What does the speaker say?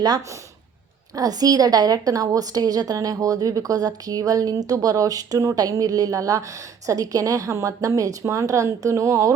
ಸೀದಾ ಡೈರೆಕ್ಟ್ ನಾವು ಸ್ಟೇಜ್ ಹತ್ರನೇ ಹೋದ್ವಿ, because ಆ ಕ್ಯೂವಲ್ಲಿ ನಿಂತು ಬರೋ ಅಷ್ಟು ಟೈಮ್ ಇರಲಿಲ್ಲಲ್ಲ. ಸೊ ಅದಕ್ಕೇ. ಮತ್ತು ನಮ್ಮ ಯಜಮಾನ್ರಂತೂ ಅವರು.